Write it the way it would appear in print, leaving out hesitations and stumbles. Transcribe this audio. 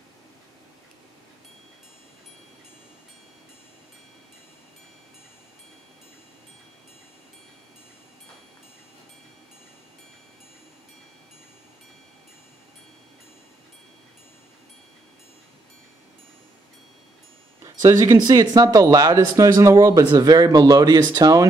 So as you can see, it's not the loudest noise in the world, but it's a very melodious tone.